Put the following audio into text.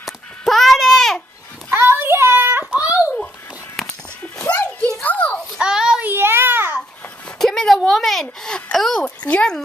Party! Oh yeah! Oh! Break it up! Oh yeah! Give me the woman. Ooh, your